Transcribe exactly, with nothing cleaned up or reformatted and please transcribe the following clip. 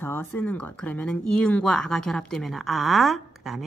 쓰는 것. 그러면은 이응과 아가 결합되면 아, 그 다음에.